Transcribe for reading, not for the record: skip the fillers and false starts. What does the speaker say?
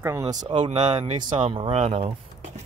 On this 09 Nissan Murano.